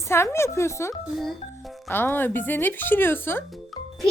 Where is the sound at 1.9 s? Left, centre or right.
Left.